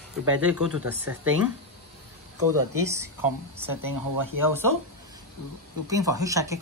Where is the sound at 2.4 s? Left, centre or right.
Right.